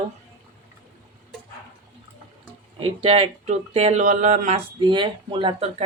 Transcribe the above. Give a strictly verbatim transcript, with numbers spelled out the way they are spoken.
এটা একটু তেলওয়ালা মাছ দিয়ে মূলা তরকারি।